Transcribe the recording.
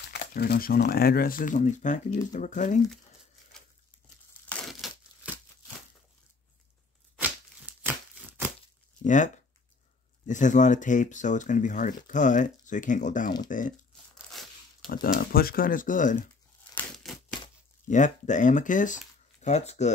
Sure we don't show no addresses on these packages that we're cutting. Yep. This has a lot of tape, so it's going to be harder to cut, so you can't go down with it. But the push cut is good. Yep, the Amicus cuts good.